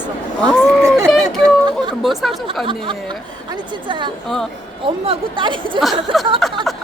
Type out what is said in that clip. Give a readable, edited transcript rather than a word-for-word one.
Thank you. 오늘 뭐 사줄까니? 아니 진짜야. 어. 엄마고 딸이 줄 알았어.